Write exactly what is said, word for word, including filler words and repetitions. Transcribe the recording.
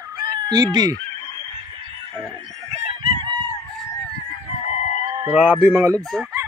E B. Ayan. Grabe mga lods, oh.